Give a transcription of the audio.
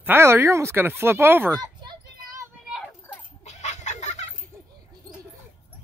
Tyler, you're almost going to flip over.